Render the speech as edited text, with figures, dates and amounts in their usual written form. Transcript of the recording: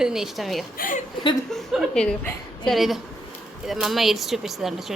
నీ ఇష్టం ఇక. ఇదిగో సరే, ఇదో ఇది మా అమ్మ ఇరిచి చూపిస్తుంది అంట.